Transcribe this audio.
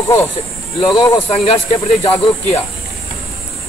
को संघर्ष के प्रति जागरूक किया।